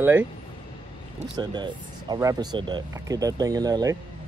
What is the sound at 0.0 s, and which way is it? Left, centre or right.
Speech, centre.